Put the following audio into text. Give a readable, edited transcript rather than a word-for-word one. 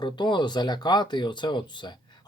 Про то, залякати і оце от все.